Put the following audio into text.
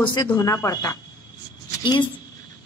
उसे धोना पड़ता। इस।